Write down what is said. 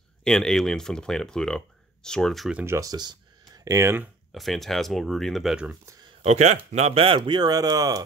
And aliens from the planet Pluto. Sword of Truth and Justice. And a Phantasmal Rudy in the bedroom. Okay, not bad. We are at a...